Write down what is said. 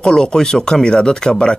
Oo qoys oo ka mid a dadka.